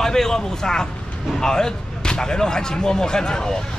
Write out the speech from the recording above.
买我无啥，啊，大家拢含情脉脉看着我。